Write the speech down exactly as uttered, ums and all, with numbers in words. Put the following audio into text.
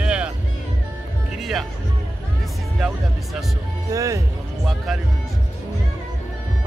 Yeah, clear. This is Dauda Bisaso Hey. from Wakari.